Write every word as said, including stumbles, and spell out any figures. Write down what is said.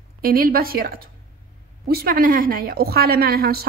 En el bachillerato. وش معناها هنايا؟ Ojalá معناها إن شاء.